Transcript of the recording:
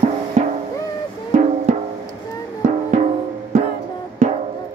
(no speech)